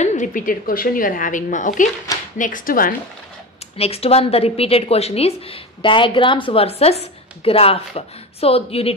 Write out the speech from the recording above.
Repeated question you are having, ma. Okay, next one, the repeated question is diagrams versus graph. So you need